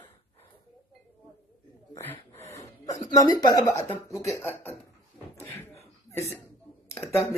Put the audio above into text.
Mamie Palaba, attends, ok, attends. Attends.